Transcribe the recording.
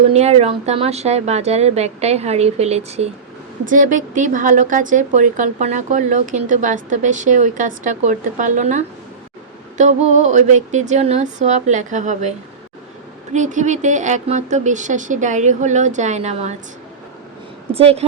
দুনিয়ার রং তামাশায় বাজারের ব্যাগটাই হারিয়ে ফেলেছি। যে ব্যক্তি ভালো কাজের পরিকল্পনা করলো কিন্তু বাস্তবে সে ওই কাজটা করতে পারলো না, তবুও ওই ব্যক্তির জন্য সোয়াব লেখা হবে। পৃথিবীতে একমাত্র বিশ্বাসী ডায়েরি হলো জায়নামাজ। যেখানে।